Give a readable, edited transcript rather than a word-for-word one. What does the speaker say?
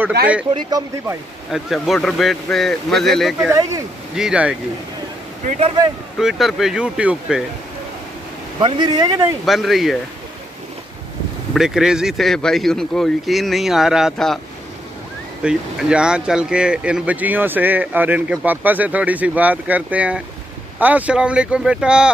पे थोड़ी कम थी भाई। अच्छा, मोटर बेट पे मजे लेके जाएगी जी, जाएगी। ट्विटर पे, यूट्यूब पे बन भी रही है कि नहीं? बन रही है। बड़े क्रेजी थे भाई, उनको यकीन नहीं आ रहा था। तो यहाँ चल के इन बच्चियों से और इनके पापा से थोड़ी सी बात करते हैं। अस्सलाम वालेकुम बेटा।